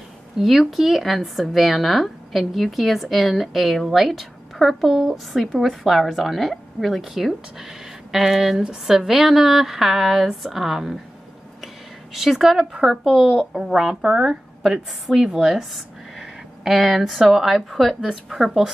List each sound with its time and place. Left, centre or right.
0.4 s a woman's voice: centre